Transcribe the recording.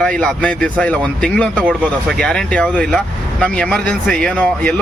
ಇಲ್ಲ 15 ದಿವಸ, ಇಲ್ಲ ಒಂದು ತಿಂಗಳು ಅಂತ ಓಡ್ಬೋದು. ಸೊ ಗ್ಯಾರಂಟಿ ಯಾವುದೂ ಇಲ್ಲ. ನಮ್ಗೆ ಎಮರ್ಜೆನ್ಸಿ ಏನೋ ಎಲ್ಲೋ.